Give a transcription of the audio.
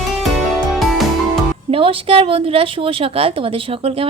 নমস্কার বন্ধুরা, শুভ সকাল। তোমাদের সকলকে।